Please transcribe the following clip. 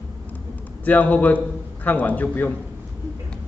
这样会不会看完就不用？